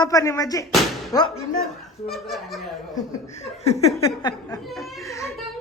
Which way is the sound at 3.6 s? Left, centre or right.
Left.